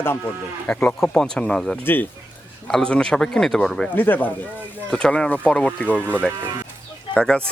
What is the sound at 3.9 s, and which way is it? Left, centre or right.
Speech, left.